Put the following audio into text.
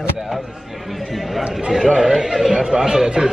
That other shit be too dry. Too dry, right? That's why I said that too.